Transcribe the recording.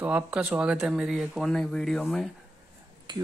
तो आपका स्वागत है मेरी एक और नई वीडियो में।